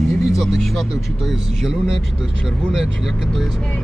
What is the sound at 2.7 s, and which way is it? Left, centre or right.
Speech, centre.